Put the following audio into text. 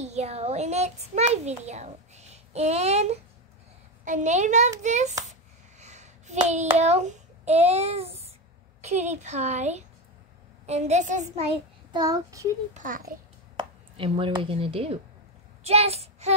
Video, and it's my video. And the name of this video is Cutie Pie. And this is my doll, Cutie Pie. And what are we going to do? Dress her.